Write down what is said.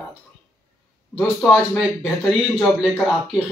दोस्तों, आज मैं एक बेहतरीन जॉब लेकर आपकी।